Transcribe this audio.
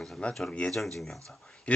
졸업 예정 증명서.